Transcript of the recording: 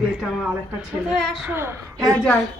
এটা আমার আরেকটা ছেলে। আসো। হ্যাঁ, যাই।